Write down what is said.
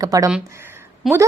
முதல்.